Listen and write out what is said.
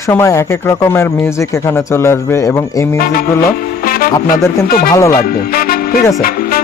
সময় এক এক রকমের মিউজিক এখানে চলে আসবে এবং এই মিউজিকগুলো আপনাদের কিন্তু ভালো লাগবে, ঠিক আছে।